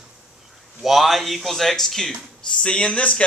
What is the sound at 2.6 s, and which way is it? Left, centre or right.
Speech, centre.